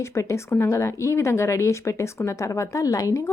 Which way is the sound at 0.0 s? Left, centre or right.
Left.